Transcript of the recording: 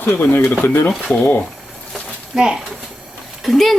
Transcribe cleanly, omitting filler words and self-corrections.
그냥 여기다 건네놓고. 네. 근데.